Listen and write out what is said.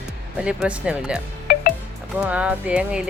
വലിയ പ്രശ്നമില്ല. അപ്പോൾ ആ തേങ്ങയിൽ.